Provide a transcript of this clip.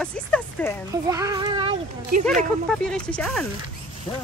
Was ist das denn? Ja, dann guckt Papi richtig an.